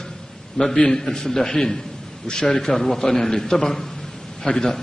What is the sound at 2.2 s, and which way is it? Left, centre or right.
Speech, left.